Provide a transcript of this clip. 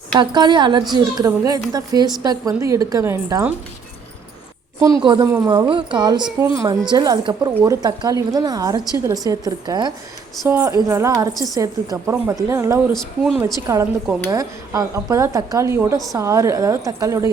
தக்காளி அலர்ஜி இருக்கிறவங்க இந்த ஃபேஸ் பேக் வந்து எடுக்க வேண்டாம். ஸ்பூன் கோதுமை மாவு, 1/4 ஸ்பூன் மஞ்சள், அதுக்கப்புறம் ஒரு தக்காளி வந்து நான் அரைச்சி இதில் சேர்த்துருக்கேன். ஸோ இது நல்லா அரைச்சி சேர்த்ததுக்கப்புறம் பார்த்திங்கன்னா நல்லா ஒரு ஸ்பூன் வச்சு கலந்துக்கோங்க. அப்போ தான் தக்காளியோட சாறு, அதாவது தக்காளியோட.